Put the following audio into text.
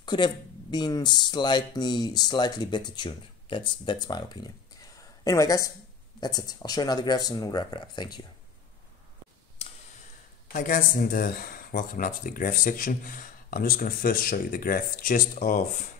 Could have been slightly better tuned. That's my opinion. Anyway, guys, that's it. I'll show you another graphs and we'll wrap it up. Thank you. Hi guys, and welcome now to the graph section. I'm just going to first show you the graph just of